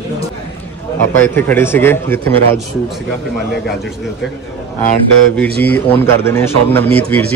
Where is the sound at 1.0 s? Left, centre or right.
Centre.